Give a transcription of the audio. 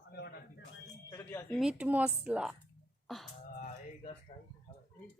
Meet মশলা।